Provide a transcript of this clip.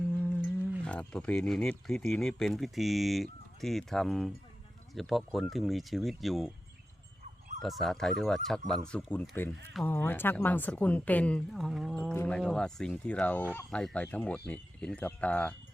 ประเพณีนี้พิธีนี้เป็นพิธีที่ทำ เฉพาะคนที่มีชีวิตอยู่ ภาษาไทยเรียกว่าชักบังสุกุลเป็น อ๋อ ชักบังสกุลเป็นอ๋อ ก็คือหมายความว่าสิ่งที่เราให้ไปทั้งหมดนี่เห็นกับตา